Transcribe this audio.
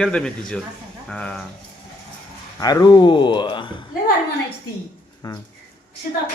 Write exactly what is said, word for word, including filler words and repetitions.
केलं मी तिच्यावर. हा, अरू. लय भारी म्हणायची ती. हा. सीता.